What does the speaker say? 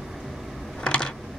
(no speech)